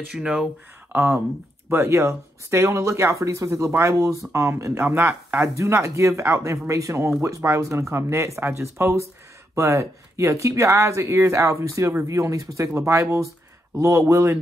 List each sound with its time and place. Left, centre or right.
0.1 s speech: centre
0.9 s speech: right
4.8 s speech: right